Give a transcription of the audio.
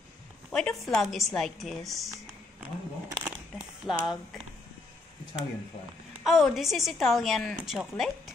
Why the flag is like this? Why what? The flag. Italian flag. Oh, this is Italian chocolate?